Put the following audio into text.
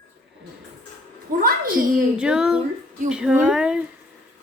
호랑이. 진주, 이거 별.